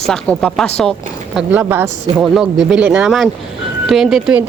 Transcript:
Ako papasok, paglabas, ihulog, bibili na naman. 2020.